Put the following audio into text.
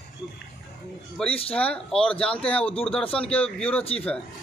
वरिष्ठ हैं और जानते हैं, वो दूरदर्शन के ब्यूरो चीफ हैं।